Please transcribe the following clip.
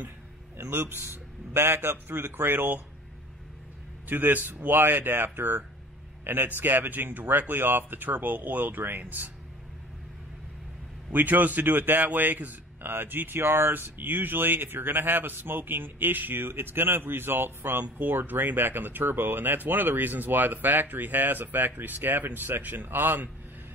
And loops back up through the cradle to this Y adapter, and it's scavenging directly off the turbo oil drains. We chose to do it that way because GTRs, usually if you're going to have a smoking issue, it's going to result from poor drainback on the turbo, and that's one of the reasons why the factory has a factory scavenge section on